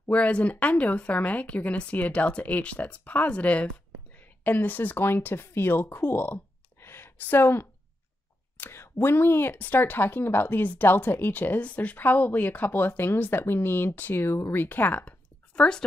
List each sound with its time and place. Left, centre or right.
0.0 s speech: centre
8.5 s a sound: left
9.0 s speech: left
15.5 s speech: centre